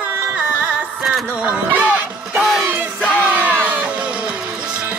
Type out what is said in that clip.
朝の。